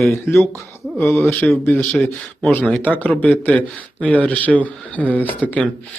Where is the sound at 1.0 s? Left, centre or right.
Left.